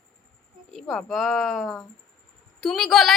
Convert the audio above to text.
এই বাবা, তুমি গলায়।